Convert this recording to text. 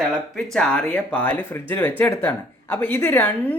തിളപ്പിച്ചാറിയ പാല് ഫ്രിഡ്ജിൽ വെച്ച് എടുത്താണ്. അപ്പോൾ ഇത് രണ്ട്